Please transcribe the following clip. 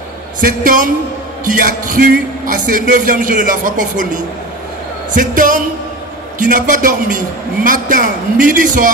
Cet homme qui a cru à ce 9e jeu de la francophonie, cet homme qui n'a pas dormi matin, midi, soir.